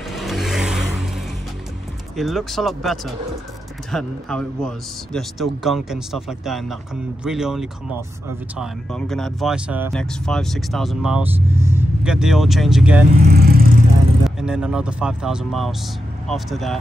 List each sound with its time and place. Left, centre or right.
0.1 s vehicle: centre
2.1 s speech: centre
13.2 s vehicle: right
14.2 s speech: centre